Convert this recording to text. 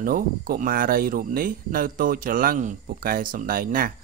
នោះកុមារីរូបនេះនៅតូចច្រឡឹងពូកែសម្ដែងណាស់។